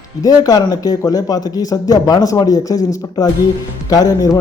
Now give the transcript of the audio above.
ಇದೇ ಕಾರಣಕ್ಕೆ ಕೊಲೆ ಪಾತಕಿ ಸದ್ಯ ಬಾಣಸವಾಡಿ ಎಕ್ಸೈಸ್ ಇನ್ಸ್ಪೆಕ್ಟರ್ ಆಗಿ ಕಾರ್ಯನಿರ್ವಹಣೆ.